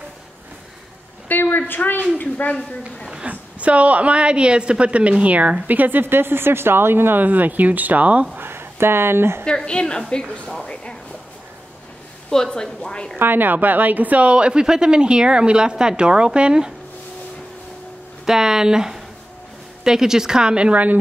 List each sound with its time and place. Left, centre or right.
1.3 s a sound: left
1.8 s a woman's voice: left
3.3 s a woman's voice: right
7.2 s speech: right
8.4 s speech: right
9.7 s a woman's voice: left
10.6 s a sound: left
12.4 s a woman's voice: left
13.2 s speech: right
18.2 s a woman's voice: centre
20.7 s a woman's voice: right